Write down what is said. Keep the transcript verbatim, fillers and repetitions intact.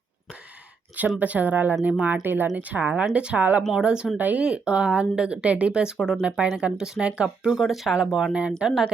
చెంప చదరాలని, మాటీలని చాలా అంటే చాలా మోడల్స్ ఉంటాయి. And teddy bears కూడా ఉన్నాయి, పైన కనిపిస్తున్నాయి. కప్పులు కూడా చాలా బాగున్నాయి అంట నాకు.